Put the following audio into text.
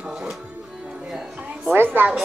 Where's that?